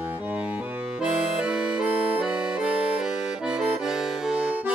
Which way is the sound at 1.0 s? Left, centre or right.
Right.